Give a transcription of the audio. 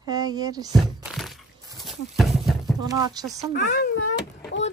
He, yeriz. Bunu açılsın da. Anne.